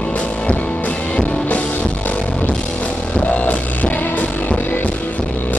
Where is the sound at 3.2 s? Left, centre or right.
Left.